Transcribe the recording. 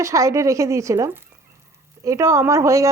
সাইডে রেখে দিয়েছিলাম। এটাও আমার হয়ে গেল।